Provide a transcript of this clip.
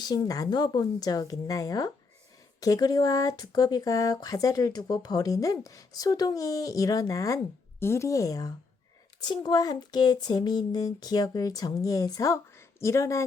나누어 본 적 있나요? 개구리와 두꺼비가 과자를 두고 벌이는 소동이 일어난 일이에요. 친구와 함께 재미있는 기억을 정리해서 일어난